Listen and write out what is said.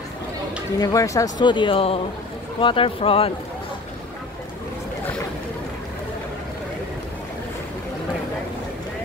Universal Studio, Waterfront.